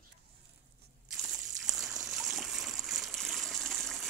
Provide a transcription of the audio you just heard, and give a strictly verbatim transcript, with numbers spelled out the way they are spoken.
(no speech)